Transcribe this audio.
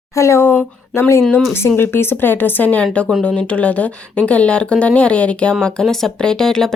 Hello, നമ്മൾ ഇന്നും single piece prayer dress തന്നെയാണ് കേട്ടോ കൊണ്ടുവന്നിട്ടുള്ളത്. നിങ്ങൾക്ക് എല്ലാവർക്കും തന്നെ അറിയായിരിക്കാം, മക്കന് സെപ്പറേറ്റ് ആയിട്ടുള്ള.